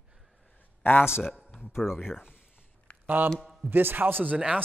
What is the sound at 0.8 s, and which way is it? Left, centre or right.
Speech, left.